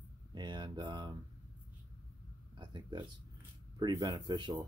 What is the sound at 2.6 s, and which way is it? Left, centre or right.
Speech, centre.